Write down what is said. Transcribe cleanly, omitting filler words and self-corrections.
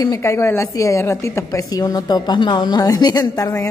Me caigo de la silla de ratitos, pues si uno todo pasmado no debe sentarse en